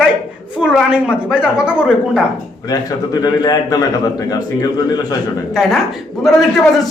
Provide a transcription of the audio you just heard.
Full running মাদি। ভাই, কত পড়বে কোনটা? ওটা একসাথে দুইটা নিলে একদম 1000 টাকা, আর সিঙ্গেল করে নিলে 600 টাকা। তাই না? বন্ধুরা দেখতে পাচ্ছেন।